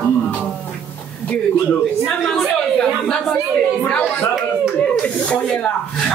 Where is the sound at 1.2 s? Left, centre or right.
Centre.